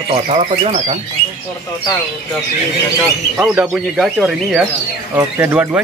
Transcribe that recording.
Total apa gimana, Kang? Super total, udah bunyi gacor. Oh, udah bunyi gacor ini ya. Oke, dua-duanya.